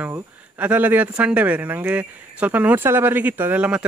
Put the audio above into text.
ನಾವು. ಅದಲ್ಲದೆ ಇವತ್ತು ಸಂಡೇ ಬೇರೆ, ನನಗೆ ಸ್ವಲ್ಪ ನೋಟ್ಸ್ ಎಲ್ಲ ಬರಲಿಕ್ಕಿತ್ತು, ಅದೆಲ್ಲ ಮತ್ತೆ.